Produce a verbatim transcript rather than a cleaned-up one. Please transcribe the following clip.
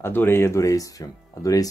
Adorei, adorei esse filme. Adorei esse.